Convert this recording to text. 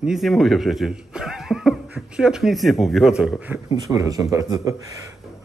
Nic nie mówię przecież. Ja tu nic nie mówię, o co? Przepraszam bardzo.